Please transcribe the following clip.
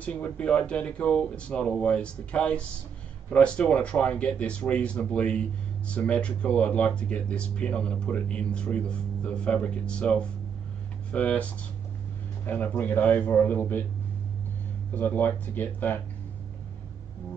Would be identical. It's not always the case, but I still want to try and get this reasonably symmetrical. I'd like to get this pin. I'm going to put it in through the fabric itself first, and I bring it over a little bit because I'd like to get that.